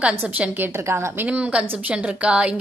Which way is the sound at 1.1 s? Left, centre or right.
Right.